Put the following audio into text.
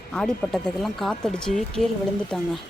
ஆடிப்பட்டத்துக்கெல்லாம் காற்றடிச்சு கீழே விழுந்துட்டாங்க.